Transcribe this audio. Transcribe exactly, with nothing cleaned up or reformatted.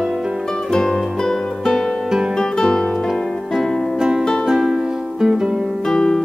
(no speech)